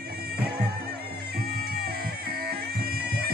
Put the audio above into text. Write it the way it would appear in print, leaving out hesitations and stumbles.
(no speech)